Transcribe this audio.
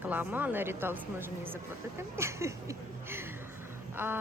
Реклама, але Rituals може мені заплатити.